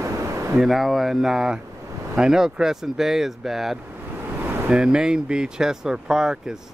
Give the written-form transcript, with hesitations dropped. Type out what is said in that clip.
You know, and I know Crescent Bay is bad, and Main Beach, Hessler Park is